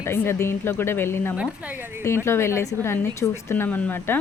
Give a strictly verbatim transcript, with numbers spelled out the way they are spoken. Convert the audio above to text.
ఇంకా దీంట్లో కూడా వెళ్ళినాము. దీంట్లో వెళ్ళేసి కూడా అన్నీ చూస్తున్నాం అనమాట.